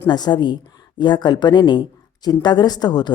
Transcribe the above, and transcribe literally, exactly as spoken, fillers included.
नसावी या कल्पनेने चिंताग्रस्त होत.